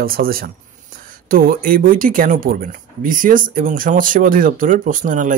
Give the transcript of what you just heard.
Suggestion. তো এই বইটি কেন পড়বেন? বিসিএস এবং সমাজসেবা অধিদপ্তরের প্রশ্ন।